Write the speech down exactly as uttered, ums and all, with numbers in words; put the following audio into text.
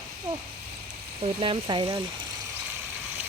โอ้ เปิดน้ำใสแล้วนี่